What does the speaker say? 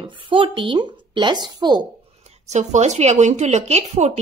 14 plus 4. So first we are going to locate 14.